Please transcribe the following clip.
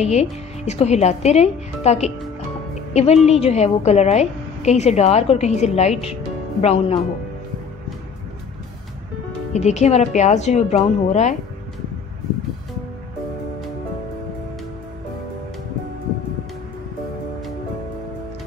ये इसको हिलाते रहें ताकि इवनली जो है वो कलर आए, कहीं से डार्क और कहीं से लाइट ब्राउन ना हो। ये देखिए हमारा प्याज जो है वो ब्राउन हो रहा है।